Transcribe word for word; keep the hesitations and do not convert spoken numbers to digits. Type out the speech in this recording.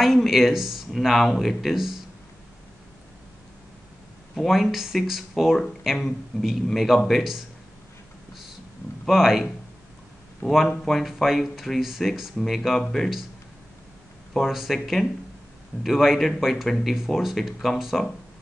Time is, now it is zero point six four M B megabits by one point five three six megabits per second divided by twenty-four, so it comes up.